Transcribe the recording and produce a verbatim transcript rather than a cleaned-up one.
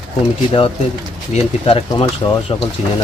Committee দেওয়াতে BNP Tarique Rahman সহ সকল সিনিয়র।